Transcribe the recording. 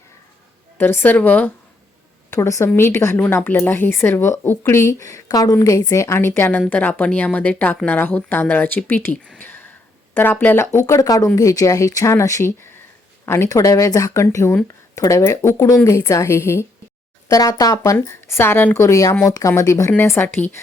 तर सर्व थोडंसं मीठ घालून आपल्याला हे सर्व उकळी काढून घ्यायचे आणि त्यानंतर आपण यामध्ये टाकणार आहोत तांदळाची पिठी. तर आपल्याला उकड काढून घ्यायची आहे छान अशी आणि थोड्या वेळ झाकण ठेवून थोड्या वेळ उकडून घ्यायचं आहे हे. तर आता आपण सारण करूया मोदकामध्ये भरण्यासाठी.